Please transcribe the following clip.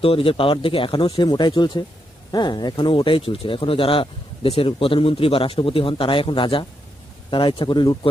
নিজের পাওয়ার দেখে এখনও সেম ওটাই চলছে। হ্যাঁ, এখনও ওটাই চলছে। এখনও যারা দেশের প্রধানমন্ত্রী বা রাষ্ট্রপতি হন তারাই এখন রাজা, তারা ইচ্ছা করে লুট করে।